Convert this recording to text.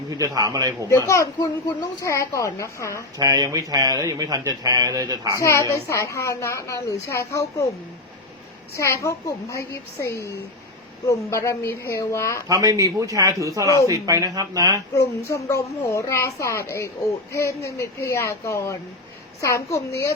คุณจะถามอะไรผม เดี๋ยวก่อนคุณต้องแชร์ก่อนนะคะ แชร์ยังไม่แชร์แล้วยังไม่ทันจะแชร์เลยจะถาม แชร์ไปสาธารณะนะหรือแชร์เข้ากลุ่ม แชร์เข้ากลุ่มไพ่ยิปซีกลุ่มบารมีเทวะ ถ้าไม่มีผู้แชร์ถือสละสิทธิ์ไปนะครับนะ กลุ่มชมรมโหราศาสตร์เอกอุเทพนิมิตพยากรณ์สามกลุ่มนี้